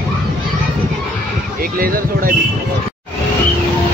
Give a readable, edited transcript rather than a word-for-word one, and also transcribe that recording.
एक laser soda है बीच में।